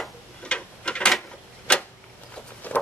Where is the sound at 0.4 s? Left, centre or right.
Centre.